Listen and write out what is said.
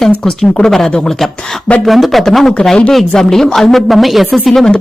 Science question கூட வராது உங்களுக்கு. பட் வந்து பார்த்தோம்னா உங்களுக்கு ரயில்வே எக்ஸாம்லயும் அது மட்டும் இல்லாம எஸ்எஸ்சிலயும் வந்து.